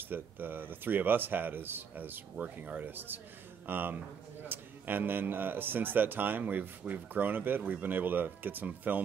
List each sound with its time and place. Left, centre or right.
0.1 s a man's voice: right
2.3 s a man's voice: right